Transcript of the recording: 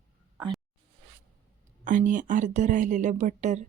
आणि अर्धं राहिलेलं बटर.